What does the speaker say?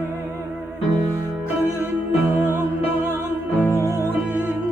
큰 영광 보는.